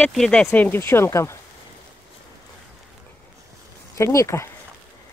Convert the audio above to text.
Передай своим девчонкам. Черника.